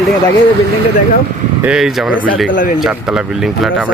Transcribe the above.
বিল্ডিংটা দেখাও। এই যে আমরা বিল্ডিং, চারতলা বিল্ডিং ফ্ল্যাট আমরা।